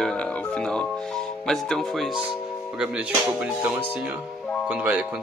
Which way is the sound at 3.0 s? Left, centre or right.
Right.